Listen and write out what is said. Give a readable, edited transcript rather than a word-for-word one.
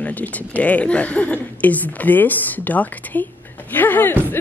Gonna do today, but is this duct tape? Yes.